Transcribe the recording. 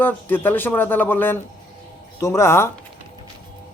43 নম্বর আয়াতে আল্লাহ বললেন, তোমরা